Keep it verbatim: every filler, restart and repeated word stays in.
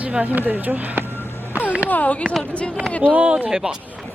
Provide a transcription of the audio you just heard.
하지만 힘들죠. 여기 봐, 여기서 이렇게 찍는 게 또. 와, 대박.